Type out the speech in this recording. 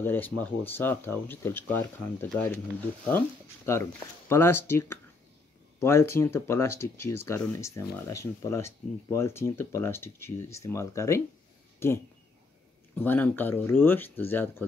اگر اَسہِ ماحول صاف تھاوُن چھُ، تیٚلہِ چھُ کارخانہٕ تہٕ گاڑٮ۪ن ہُنٛد دُہ کم کَرُن۔ پلاسٹِک، پالتھیٖن تہٕ پلاسٹِک چیٖز کَرو نہٕ استعمال۔ اَسہِ چھُنہٕ پالتھیٖن تہٕ پلاسٹِک چیٖز استعمال کَرٕنۍ کینٛہہ۔ وَنَن کَرو رٲچھ تہٕ زیادٕ کھۄتہٕ۔